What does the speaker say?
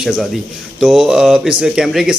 शहज़ादी। तो इस कैमरे के।